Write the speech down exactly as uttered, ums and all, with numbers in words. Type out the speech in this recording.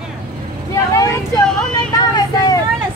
Chiều nay chiều hôm nay ba mày về.